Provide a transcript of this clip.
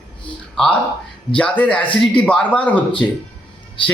আর যাদের অ্যাসিডিটি বারবার হচ্ছে।